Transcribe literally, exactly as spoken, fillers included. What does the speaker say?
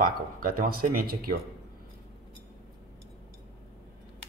Faca, ó. Tem uma semente aqui, ó.